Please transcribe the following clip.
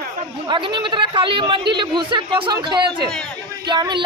অগ্নিমিত্রা কালী মন্দিরে ঘুষে কসম খেয়েছে কি আমি।